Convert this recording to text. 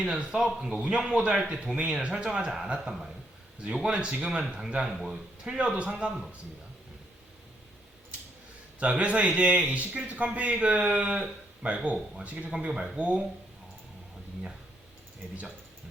그러니까 운영 모드 할 때 도메인을 설정하지 않았단 말이에요. 그래서 요거는 지금은 당장 뭐 틀려도 상관은 없습니다. 자, 그래서 이제 이 security config 말고 어딨냐? 앱이죠.